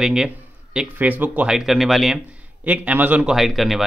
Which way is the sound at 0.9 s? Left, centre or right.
Right.